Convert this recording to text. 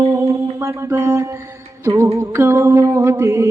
அன்பர் தூக்கம்.